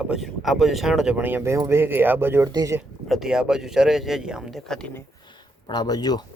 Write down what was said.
આ બાજુ છાંયડો છે, પણ અહીંયા ભેહું બેહી ગઈ. આ બાજુ અડધી છે, અડધી આ બાજુ ચરે છે, હજી આમ દેખાતી નહીં, પણ આ બાજુ.